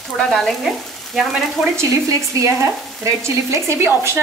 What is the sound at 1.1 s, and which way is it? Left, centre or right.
Frying, centre.